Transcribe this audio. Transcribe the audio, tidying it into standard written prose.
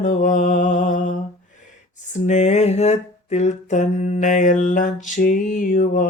സ്നേഹത്തിൽ തന്നെയെല്ലാം ചെയ്യുവാ.